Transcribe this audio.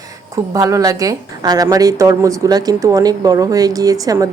খুব ভালো লাগে। আর আমার এই তরমুজগুলা কিন্তু অনেক বড় হয়ে গিয়েছে। আমার।